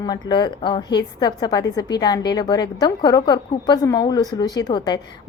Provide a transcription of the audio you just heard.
म्हटलं हेच चपातीचं पीठ आणलेलं बरं, एकदम खरोखर खूपच मऊ लुसलुशीत होत आहेत.